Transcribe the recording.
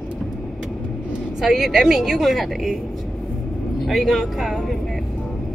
So that means you're gonna have to eat. Are you gonna call him back?